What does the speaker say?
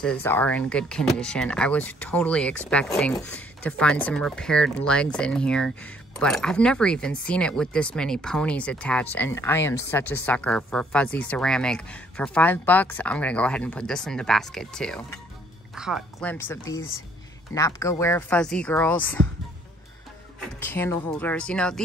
Are in good condition. I was totally expecting to find some repaired legs in here, but I've never even seen it with this many ponies attached, and I am such a sucker for fuzzy ceramic. For $5, I'm gonna go ahead and put this in the basket too. Caught glimpse of these Napcoware fuzzy girls, candle holders. You know,